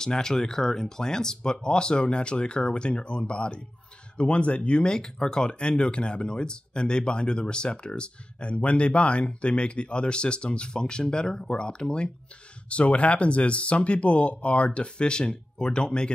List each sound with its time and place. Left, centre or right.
0.0 s speech: centre
12.6 s speech: left